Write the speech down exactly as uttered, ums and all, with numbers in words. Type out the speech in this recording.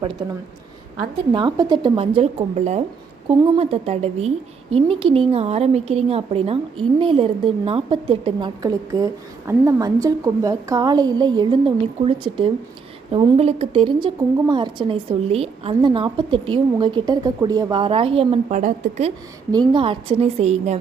படுத்தணும். அந்த நாற்பத்தெட்டு மஞ்சள் கொம்பில் குங்குமத்தை தடவி இன்றைக்கி நீங்கள் ஆரம்பிக்கிறீங்க அப்படின்னா இன்னையிலேருந்து நாற்பத்தெட்டு நாட்களுக்கு அந்த மஞ்சள் கொம்பை காலையில் எழுந்தோடனே குளிச்சுட்டு உங்களுக்கு தெரிஞ்ச குங்கும அர்ச்சனை சொல்லி அந்த நாற்பத்தெட்டையும் உங்ககிட்ட இருக்கக்கூடிய வாராகி அம்மன் படத்துக்கு நீங்கள் அர்ச்சனை செய்யுங்க.